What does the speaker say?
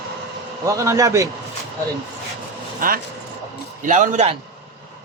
Kuha ka ng labi. Alin? Ha? Ilawan mo dyan.